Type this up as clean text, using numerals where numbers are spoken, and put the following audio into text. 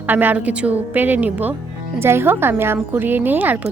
আমি আরও কিছু পেরে নিব। যাই হোক, আমি আম কুড়িয়ে নিই আর।